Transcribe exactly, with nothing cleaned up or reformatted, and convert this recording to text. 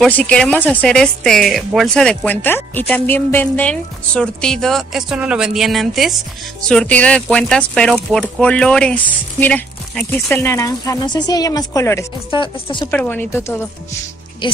Por si queremos hacer este bolsa de cuenta. Y también venden surtido, esto no lo vendían antes, surtido de cuentas, pero por colores. Mira, aquí está el naranja, no sé si haya más colores. Está, está súper bonito todo.